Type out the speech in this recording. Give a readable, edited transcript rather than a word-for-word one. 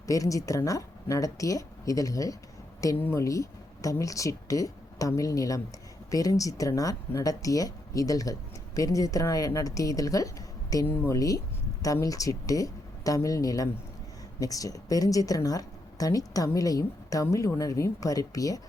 பெருஞ்சித்திரனார் நடத்திய இதழ்கள் தென்மொழி, தமிழ்ச்சிட்டு, தமிழ்நிலம். பெருஞ்சித்திரனார் நடத்திய இதழ்கள். பெருஞ்சித்திரனார் நடத்திய இதழ்கள் தென்மொழி, தமிழ்ச்சிட்டு, தமிழ்நிலம். நெக்ஸ்ட், பெருஞ்சித்திரனார் தனித்தமிழையும் தமிழ் உணர்வையும் பரப்பிய